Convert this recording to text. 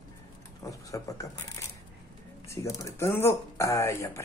Vamos a pasar para acá para que siga apretando. Ahí apretó.